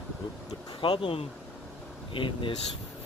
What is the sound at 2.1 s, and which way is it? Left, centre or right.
Speech, left.